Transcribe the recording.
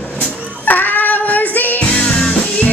I was the